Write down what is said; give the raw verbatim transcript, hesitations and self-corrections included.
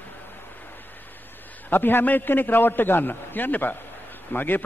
අපි හැම එක්කෙනෙක් රවට්ට ගන්න. කියන්න එපා. මගේ.